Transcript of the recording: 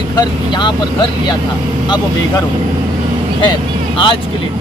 घर यहाँ पर घर लिया था, अब वो बेघर हो गए। खैर, आज के लिए।